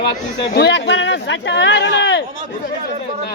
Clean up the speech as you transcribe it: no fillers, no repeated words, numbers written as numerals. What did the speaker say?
তুই একবার না যাইতে।